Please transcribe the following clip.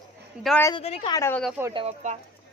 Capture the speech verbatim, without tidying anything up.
डोळ्याचा तरी काढा बघा फोटो पप्पा.